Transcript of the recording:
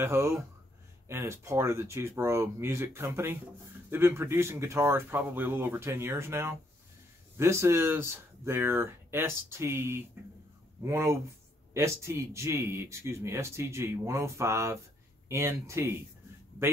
Idaho and is part of the Chesebrough Music Company. They've been producing guitars probably a little over 10 years now. This is their STG 105 NT.